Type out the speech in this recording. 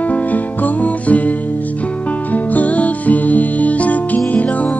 Confuse, refuse qu'il.